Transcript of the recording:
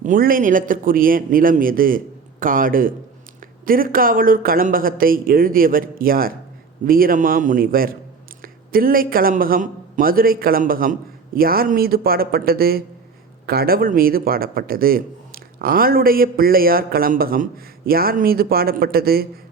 முல்லை நிலத்திற்குரிய நிலம் எது? காடு. திருக்காவலூர் கலம்பகத்தை எழுதியவர் யார்? வீரமாமுனிவர். தில்லை கலம்பகம், மதுரை கலம்பகம் யார் மீது பாடப்பட்டது? கடவுள் மீது பாடப்பட்டது. ஆளுடைய பிள்ளையார் கலம்பகம் யார் மீது பாடப்பட்டது?